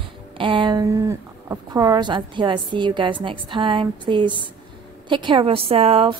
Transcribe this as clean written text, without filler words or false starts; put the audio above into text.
And of course, until I see you guys next time, please take care of yourself.